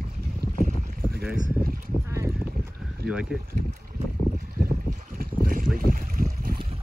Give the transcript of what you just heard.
Hi guys. Hi. You like it? Nice lake.